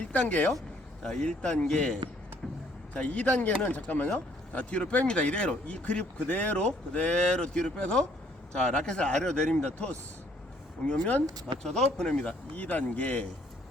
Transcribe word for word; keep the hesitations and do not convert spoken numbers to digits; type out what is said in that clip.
일 단계요. 자, 일 단계. 자, 이 단계는 잠깐만요. 자, 뒤로 뺍니다. 이대로. 이 그립 그대로, 그대로 뒤로 빼서 자, 라켓을 아래로 내립니다. 토스. 공요면 맞춰서 보냅니다. 이 단계.